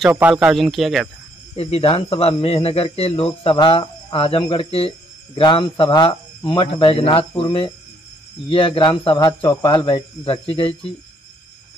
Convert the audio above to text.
चौपाल का आयोजन किया गया था। ये विधानसभा मेहनगर के लोकसभा आजमगढ़ के ग्राम सभा मठ बैजनाथपुर में यह ग्राम सभा चौपाल रखी गई थी।